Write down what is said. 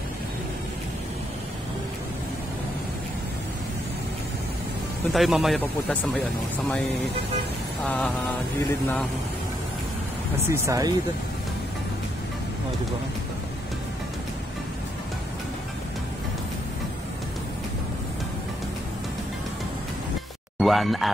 Doon tayo mamaya papunta sa may ano, sa may gilid ng seaside. Oh, di ba? 1 hour.